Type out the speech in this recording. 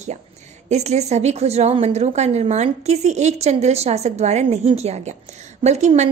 किया। इसलिए सभी खजुराहो मंदिरों का निर्माण किसी एक चंदेल शासक द्वारा नहीं किया गया, बल्कि।